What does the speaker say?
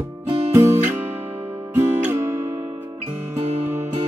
(no speech)